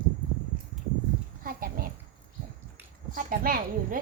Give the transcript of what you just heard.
พ่อแต่แม่ พ่อแต่แม่อยู่ด้วย